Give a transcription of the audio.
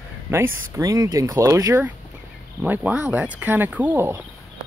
Nice screened enclosure. I'm like, wow, that's kind of cool.